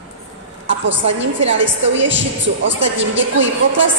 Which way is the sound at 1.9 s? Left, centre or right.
Right.